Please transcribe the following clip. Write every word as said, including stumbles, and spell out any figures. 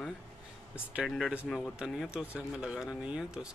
है। स्टैंडर्ड इसमें होता नहीं है तो उसे हमें लगाना नहीं है, तो।